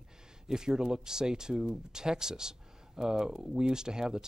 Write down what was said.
If you're to look, say, to Texas, we used to have the